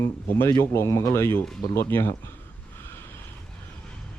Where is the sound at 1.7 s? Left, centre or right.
Left.